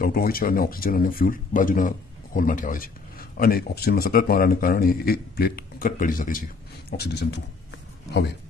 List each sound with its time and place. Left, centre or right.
0.0 s a man's voice: left